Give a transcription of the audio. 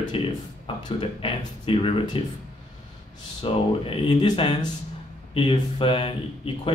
Up to the nth derivative. So in this sense, if an equation